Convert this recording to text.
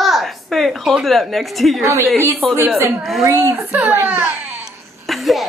Wait, hold it up next to your face. Mommy, eats, sleeps, and breathes Grendel. Yes.